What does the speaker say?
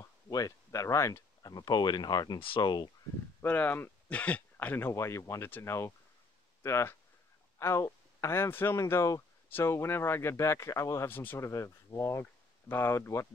Wait, that rhymed. I'm a poet in heart and soul. But I don't know why you wanted to know. I am filming though, so whenever I get back, I will have some sort of a vlog about what